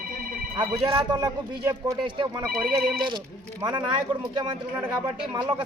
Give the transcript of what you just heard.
ఆ గుజరాత్ వాళ్ళకు బీజేపీ కోటేస్తే మనకు ఒరిగేది ఏం లేదు. మన నాయకుడు ముఖ్యమంత్రి ఉన్నాడు కాబట్టి మళ్ళొక.